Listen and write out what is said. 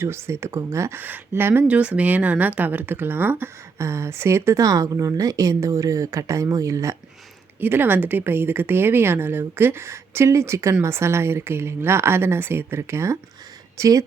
Juice சேர்த்துக்கோங்க. Lemon juice வேணான்னா தவிர்த்துக்கலாம். சேர்த்து தான் ஆகணும்னு எந்த ஒரு கட்டாயமும் இல்லை. இதில் வந்துட்டு இப்போ இதுக்கு தேவையான அளவுக்கு சில்லி சிக்கன் மசாலா இருக்குது இல்லைங்களா, அதை நான் சேர்த்துருக்கேன்.